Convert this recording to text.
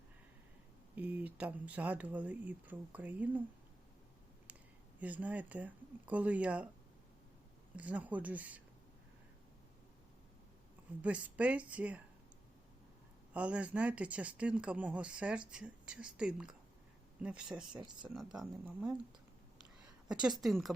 І там згадували і про Україну. І знаєте, коли я знаходжусь в безпеці, але, знаєте, частинка мого серця, частинка, не все серце на даний момент, а частинка.